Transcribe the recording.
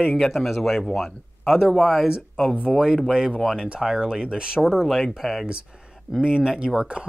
You can get them as a wave 1. Otherwise, avoid wave 1 entirely. The shorter leg pegs mean that you are